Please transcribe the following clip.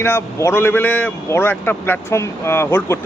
না বড় লেভেলে বড় একটা প্ল্যাটফর্ম হোল্ড করতে।